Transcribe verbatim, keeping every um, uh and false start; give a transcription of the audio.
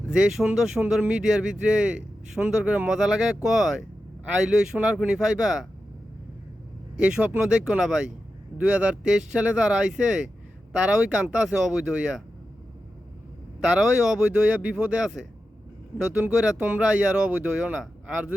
যে সুন্দর সুন্দর মিডিয়ার ভিতরে সুন্দর করে মজা লাগায় কয়, আইলে সোনার খুনি পাইবা, এই স্বপ্ন দেখো না ভাই। দুই হাজার তেইশ সালে যারা আইছে তারা ওই কান্তা আছে অবৈধ হইয়া, তারা ওই অবৈধ হইয়া বিপদে আছে। নতুন করে তোমরা ইয়ার অবৈধ হইও না। আর।